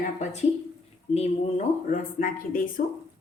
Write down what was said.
એના પછી લીંબુનો રસ નાખી દઈશું.